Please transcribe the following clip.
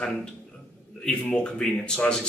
And even more convenient. So as